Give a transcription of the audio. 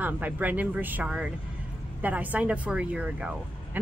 by Brendon Burchard that I signed up for a year ago. And